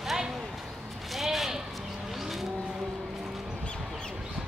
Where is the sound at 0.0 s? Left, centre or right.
Centre.